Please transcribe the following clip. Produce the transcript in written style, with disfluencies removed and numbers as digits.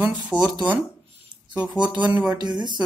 Fourth one. So fourth one, what is this?